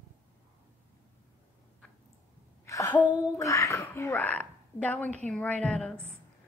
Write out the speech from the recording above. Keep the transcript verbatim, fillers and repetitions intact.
Holy crap. That one came right at us.